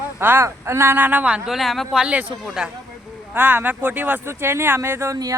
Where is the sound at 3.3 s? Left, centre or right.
Right.